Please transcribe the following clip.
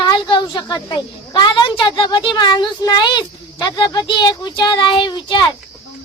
हाल करू शकत नाही, कारण छत्रपती माणूस नाहीच, छत्रपती एक विचार आहे, विचार.